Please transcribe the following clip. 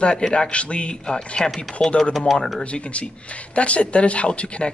That it actually can't be pulled out of the monitor, as you can see. That's it. That is how to connect.